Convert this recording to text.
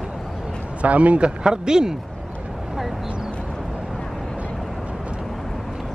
Sa aming hardin. Hardin.